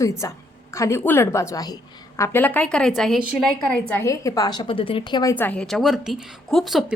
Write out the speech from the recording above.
सुईचा खाली उलट बाजू आहे. आपल्याला काय करायचं आहे, शिलाई करायचं आहे. हे पहा, अशा पद्धतीने ठेवायचं आहे याच्यावरती. खूप सोपी.